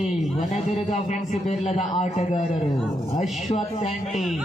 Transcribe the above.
Vanadurga friends ಪೆರ್ಲದ ಆಟಗಾರರು Ashwath aunty.